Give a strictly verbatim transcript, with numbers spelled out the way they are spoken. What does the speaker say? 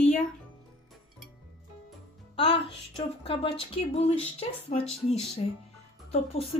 А щоб кабачки були ще смачніші, то посипаю.